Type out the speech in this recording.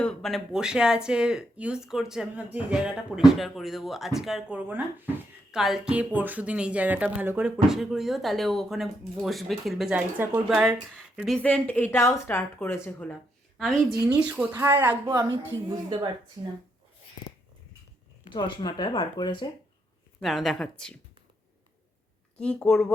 মানে বসে আছে, ইউজ করছে। আমি ভাবছি এই জায়গাটা পরিষ্কার করে দেবো, আজকে আর করবো না, কালকে পরশু দিন এই জায়গাটা ভালো করে পরিষ্কার করে দেবো, তাহলে ও ওখানে বসবে, খেলবে, যা ইচ্ছা করবে। আর রিসেন্ট এটাও স্টার্ট করেছে খোলা। আমি জিনিস কোথায় রাখবো আমি ঠিক বুঝতে পারছি না। চশমাটা বার করেছে, দাঁড়াও দেখাচ্ছি কি করব।